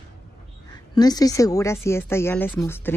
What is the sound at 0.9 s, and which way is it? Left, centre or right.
A woman's voice, centre.